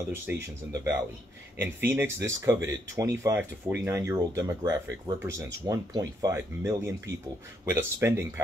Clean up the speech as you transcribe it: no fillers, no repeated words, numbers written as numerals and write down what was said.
Other stations in the valley. In Phoenix, this coveted 25 to 49-year-old demographic represents 1.5 million people with a spending power.